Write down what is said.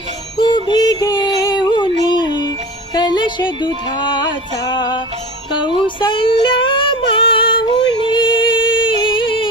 उभी घेऊनी कलश दुधाचा कौसल्या माऊली.